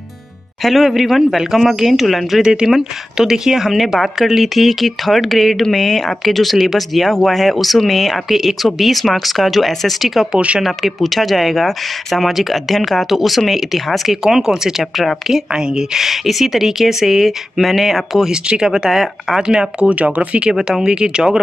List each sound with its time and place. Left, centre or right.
0.6 s speech: centre
2.4 s speech: centre
10.3 s speech: right
10.6 s speech: centre
18.3 s speech: centre
19.4 s speech: centre